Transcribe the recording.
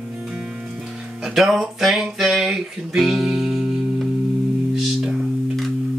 I don't think they can be stopped.